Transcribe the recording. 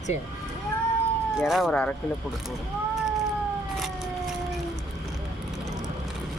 சரி. எறா ஒரு அரை கிலோ போடு போதும்.